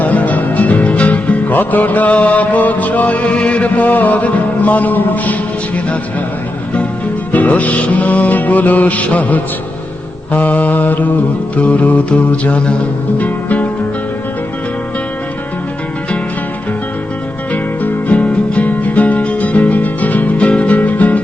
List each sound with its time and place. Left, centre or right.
0.0 s music: left
7.3 s music: left
10.3 s mantra: left
11.5 s music: left
17.5 s music: left